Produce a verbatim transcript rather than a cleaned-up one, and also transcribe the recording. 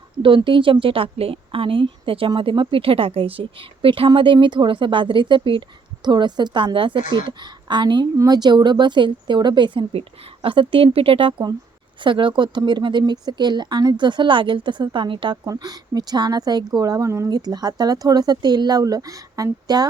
दोन तीन चमचे टाकले आणि त्याच्यामध्ये मग पिठं टाकायची. पिठामध्ये मी थोडंसं बाजरीचं पीठ, थोडंसं तांदळाचं पीठ आणि मग जेवढं बसेल तेवढं बेसन पीठ, असं तीन पिठं टाकून सगळं कोथिंबीरमध्ये मिक्स केलं आणि जसं लागेल तसं पाणी टाकून मी छान असा एक गोळा बनवून घेतला. हाताला थोडंसं तेल लावलं आणि त्या.